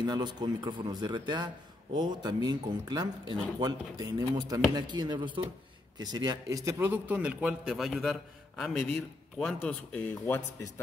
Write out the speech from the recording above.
Combinarlos con micrófonos de RTA o también con clamp, en el cual tenemos también aquí en Eurostore, que sería este producto en el cual te va a ayudar a medir cuántos watts está.